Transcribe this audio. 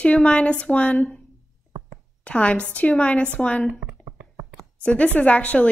2 minus 1 times 2 minus 1. So this is actually